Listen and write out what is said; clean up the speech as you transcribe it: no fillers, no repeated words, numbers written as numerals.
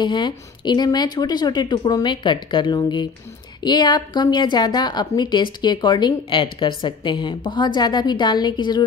हैं। इन्हें मैं छोटे छोटे टुकड़ों में कट कर लूँगी। ये आप कम या ज़्यादा अपनी टेस्ट के अकॉर्डिंग ऐड कर सकते हैं, बहुत ज़्यादा भी डालने की ज़रूरत।